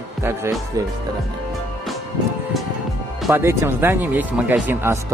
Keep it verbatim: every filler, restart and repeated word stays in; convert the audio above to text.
Также с левой стороны. Под этим зданием есть магазин Асто.